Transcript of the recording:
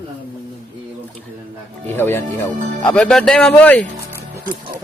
Nag-iiwan po sila ng laki. Ihaw yan, ihaw. Happy birthday, my boy!